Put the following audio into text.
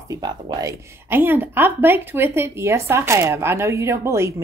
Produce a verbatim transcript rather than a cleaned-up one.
By the way. And I've baked with it. Yes, I have. I know you don't believe me.